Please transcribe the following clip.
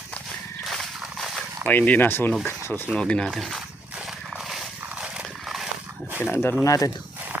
May hindi nasunog. Susunugin natin. Pinaandar na natin.